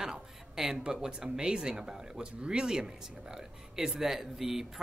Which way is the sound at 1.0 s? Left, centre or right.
Centre.